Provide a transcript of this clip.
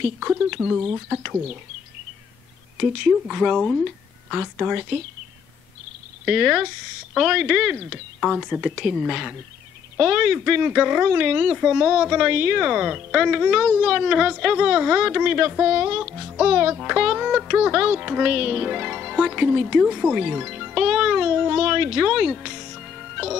He couldn't move at all. "Did you groan?" asked Dorothy. Yes, I did, answered the Tin Man. I've been groaning for more than a year, and no one has ever heard me before or come to help me. What can we do for you? Oil my joints.